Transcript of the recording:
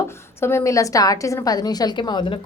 So మేము ఇలా start చేసిన 10 నిమిషాలకి మా వదిన.